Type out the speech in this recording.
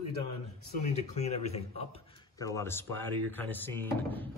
Done. Still need to clean everything up. Got a lot of splatter you're kind of seeing.